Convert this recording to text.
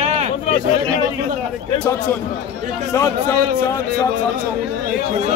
1500 रुपया जी। 700, 7 7 7 7 700।